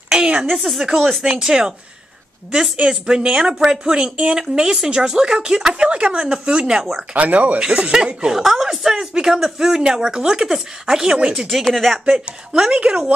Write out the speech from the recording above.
And this is the coolest thing, too. This is banana bread pudding in mason jars. Look how cute. I feel like I'm on the Food Network. I know it. This is way cool. All of a sudden, it's become the Food Network. Look at this. I can't wait to dig into that. But let me get a